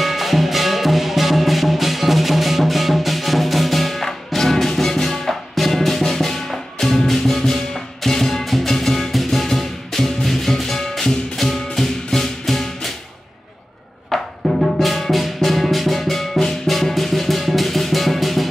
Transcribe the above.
(no speech)